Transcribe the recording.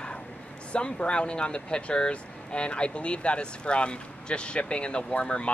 Some browning on the pitchers, and I believe that is from just shipping in the warmer months.